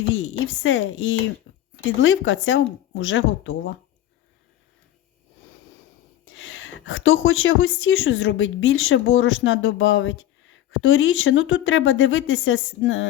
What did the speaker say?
І все. І підливка ця вже готова. Хто хоче густішу зробити, більше борошна додавить. Хто рідше, ну тут треба дивитися.